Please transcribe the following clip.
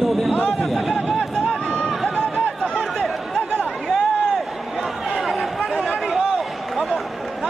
De Andalucía. ¡Saca la cabeza, Dani! ¡Saca la cabeza, fuerte! ¡Sácala! ¡Bien! ¡Se le acabó! ¡Vamos!